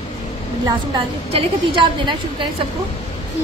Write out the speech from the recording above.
Glass में डाल। चलिए खतीजा, आप देना शुरू करें सबको।